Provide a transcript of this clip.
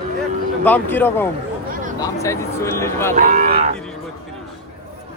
দাম কি রকম? দাম চাইছি 40 বা দাম 30-32।